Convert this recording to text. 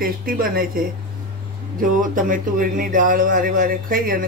Tasty બને છે. જો તમે તુવેરની દાળ વારે વારે ખાઈ અને